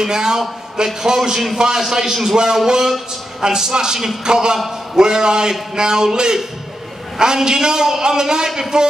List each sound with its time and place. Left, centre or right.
0.0 s a man's voice: right